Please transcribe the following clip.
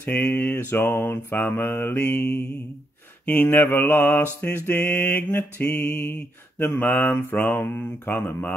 His own family. He never lost his dignity, the man from Connemara.